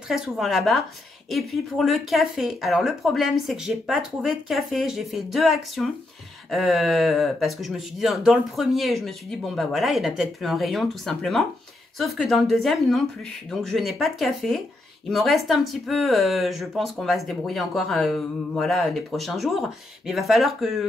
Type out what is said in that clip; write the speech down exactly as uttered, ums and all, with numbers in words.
Très souvent là-bas. Et puis pour le café, alors le problème c'est que j'ai pas trouvé de café. J'ai fait deux actions euh, parce que je me suis dit, dans, dans le premier, je me suis dit bon bah voilà, il y en a peut-être plus un rayon tout simplement. Sauf que dans le deuxième non plus. Donc je n'ai pas de café. Il m'en reste un petit peu, euh, je pense qu'on va se débrouiller encore euh, voilà, les prochains jours. Mais il va falloir que